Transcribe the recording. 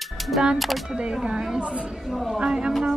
Done for today, guys. I am now